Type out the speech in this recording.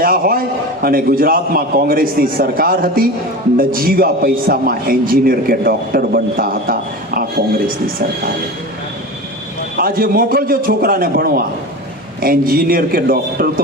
હોય અને ગુજરાતમાં કોંગ્રેસની સરકાર હતી, નજીવા પૈસામાં એન્જિનિયર કે ડૉક્ટર બનતા હતા. આ કોંગ્રેસની સરકાર. આજે મોકલજો છોકરાને ભણવા, એન્જિનિયર કે ડૉક્ટર તો.